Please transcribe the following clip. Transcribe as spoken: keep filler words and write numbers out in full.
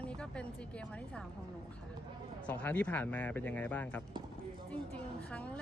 นี้ก็เป็นซีเกมครั้งที่สามของหนูค่ะ สองครั้งที่ผ่านมาเป็นยังไงบ้างครับ จริงๆ ครั้ง